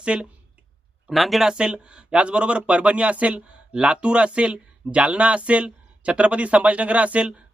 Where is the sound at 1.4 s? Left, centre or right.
Right.